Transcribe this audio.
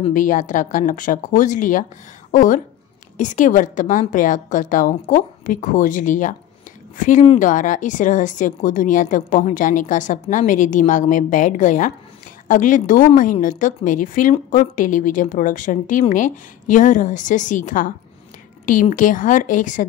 लंबी यात्रा का नक्शा खोज लिया और इसके वर्तमान प्रयोगकर्ताओं को भी खोज लिया। फिल्म द्वारा इस रहस्य को दुनिया तक पहुंचाने का सपना मेरे दिमाग में बैठ गया। अगले 2 महीनों तक मेरी फिल्म और television production team ने यह रहस्य सीखा। टीम के हर एक।